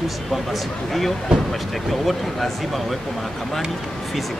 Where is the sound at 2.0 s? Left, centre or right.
Centre.